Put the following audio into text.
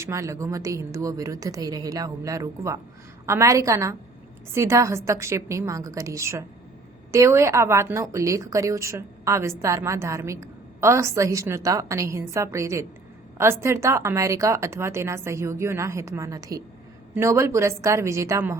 લઘુમતી હિન્દુઓ વિરુદ્ધ થઈ રહેલા હુમલા રોકવા અમેરિકાના સીધા હસ્તક્ષેપની માંગ કરી છે. તેઓએ આ વાતનો ઉલ્લેખ કર્યો છે. આ વિસ્તારમાં ધાર્મિક અસહિષ્ણુતા અને હિંસા પ્રેરિત અસ્થિરતા અમેરિકા અથવા તેના સહયોગીઓના હિતમાં નથી. નોબલ પુરસ્કાર વિજેતા.